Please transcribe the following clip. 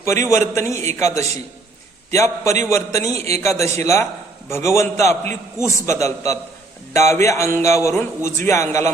परिवर्तनी एकादशी. त्या परिवर्तनी एकादशीला भगवंत आपली कूस बदलतात, डाव्या अंगावरून उजव्या अंगाला.